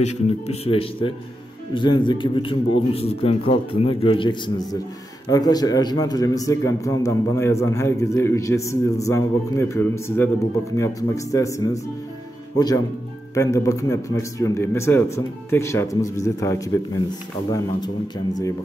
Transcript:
5 günlük bir süreçte üzerinizdeki bütün bu olumsuzlukların kalktığını göreceksinizdir. Arkadaşlar, Ercüment Hocam Instagram kanalından bana yazan herkese ücretsiz yıldızname bakımı yapıyorum. Sizler de bu bakımı yaptırmak isterseniz, hocam ben de bakım yaptırmak istiyorum diye mesaj atın. Tek şartımız bizi takip etmeniz. Allah'a emanet olun. Kendinize iyi bakın.